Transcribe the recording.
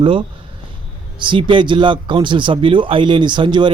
CPI జిల్లా council సభ్యులు ఐలేని సంజీవ.